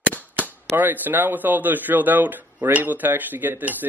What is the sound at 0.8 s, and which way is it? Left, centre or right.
Speech, right.